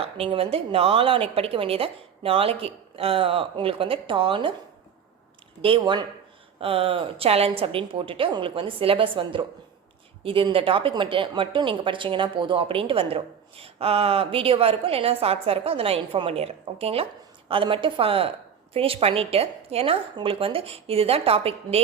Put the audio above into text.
நீங்கள் வந்து நாளான்னைக்கு படிக்க வேண்டியதை நாளைக்கு உங்களுக்கு வந்து டான்னு டே 1 சேலஞ்ச் அப்படின்னு போட்டுட்டு உங்களுக்கு வந்து சிலபஸ் வந்துடும். இது இந்த டாபிக் மட்டும் நீங்கள் படிச்சீங்கன்னா போதும் அப்படின்ட்டு வந்துடும். வீடியோவாக இருக்கும், இல்லைன்னா ஷார்ட்ஸாக இருக்கும், அதை நான் இன்ஃபார்ம் பண்ணிடுறேன். ஓகேங்களா? அதை மட்டும் ஃபினிஷ் பண்ணிவிட்டு, ஏன்னா உங்களுக்கு வந்து இதுதான் டாபிக் டே.